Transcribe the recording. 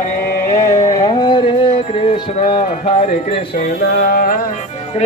Hare Krishna, Hare Krishna.